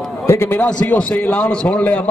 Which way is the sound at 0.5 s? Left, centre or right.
Centre.